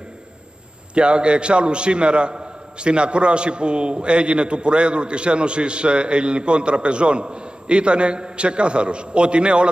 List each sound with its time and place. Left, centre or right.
0.9 s a man's voice: right